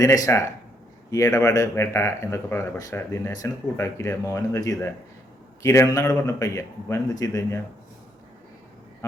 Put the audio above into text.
ദിനേശ, ഈ ഇടപാട് വേട്ട എന്നൊക്കെ പറഞ്ഞു. പക്ഷേ ദിനേശൻ കൂട്ടാക്കിയില്ല. മോൻ എന്താ ചെയ്തത്, കിരൺ എന്നങ്ങോട്ട് പറഞ്ഞ പയ്യൻ, ഇവൻ എന്താ ചെയ്ത് കഴിഞ്ഞാൽ